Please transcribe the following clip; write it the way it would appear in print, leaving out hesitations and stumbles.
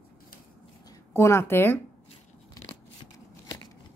Κονατέ.